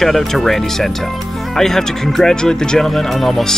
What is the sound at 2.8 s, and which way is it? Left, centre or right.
Speech, centre.